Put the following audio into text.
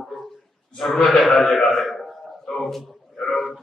जरूरत है हर जगह पे। तो।